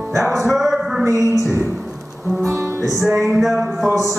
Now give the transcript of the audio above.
That was her for me too. This ain't nothing for.